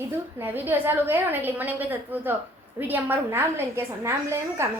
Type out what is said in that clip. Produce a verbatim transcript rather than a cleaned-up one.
કીધું ને વિડીયો ચાલુ કર્યો ને એટલે મને એમ કહેતા, તું તો વિડીયો મારું નામ લઈને કહેશો, નામ લઈને શું કામ?